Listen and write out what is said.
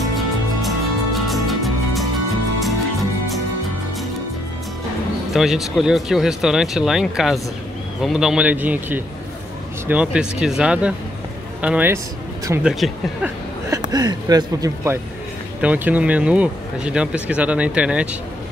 Então a gente escolheu aqui o restaurante Lá em Casa. Vamos dar uma olhadinha aqui. A gente deu uma pesquisada. Ah, não é esse? Então daqui. Presta um pouquinho pro pai. Então aqui no menu, a gente deu uma pesquisada na internet.